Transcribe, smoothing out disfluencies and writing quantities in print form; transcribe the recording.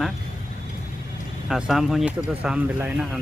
ᱟᱨ ᱥᱟᱢ ᱦᱚᱸ ᱱᱤᱛᱚᱜ ᱫᱚ ᱥᱟᱢ ᱵᱮᱞᱟᱭᱮᱱᱟ᱾